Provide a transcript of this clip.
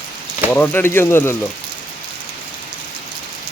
Parotta അടിക്കൊന്നുമല്ലല്ലോ.